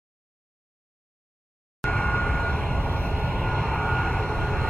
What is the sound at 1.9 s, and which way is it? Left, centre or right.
Vehicle, left.